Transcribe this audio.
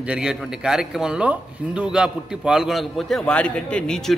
జరిగేటువంటి కార్యక్రమంలో హిందువుగా పుట్టి పాల్గొనకపోతే వాడికంటే నీచుడు.